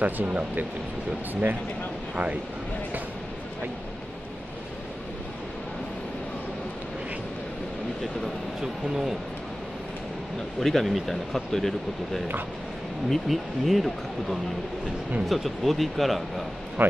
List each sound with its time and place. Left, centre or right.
0.0 s speech: right
8.5 s speech: centre
10.6 s speech: centre